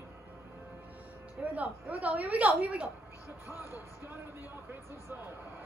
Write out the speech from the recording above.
Here we go. Here we go. Here we go. Here we go. Chicago's got it in the offensive zone.